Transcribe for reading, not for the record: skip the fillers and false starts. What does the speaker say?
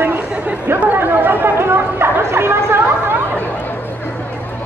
夜空のお絵かきを楽しみましょう。